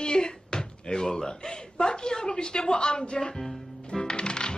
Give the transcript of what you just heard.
Eyvallah. Bak yavrum, işte bu amca.